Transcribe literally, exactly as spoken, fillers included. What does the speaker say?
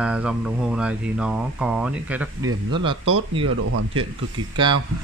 Dòng đồng hồ này thì nó có những cái đặc điểm rất là tốt như là độ hoàn thiện cực kỳ cao.